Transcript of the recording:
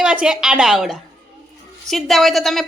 કેવા છે? આડા અવડા. સીધા હોય તો તમે.